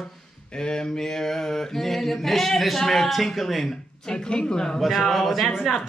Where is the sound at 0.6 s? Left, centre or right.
Centre.